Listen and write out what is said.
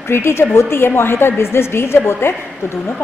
Treaty जब होती है, मुआहिदा, बिजनेस डील जब होता है, तो दोनों।